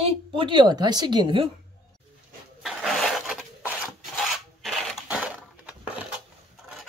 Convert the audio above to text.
Por diante, vai seguindo, viu?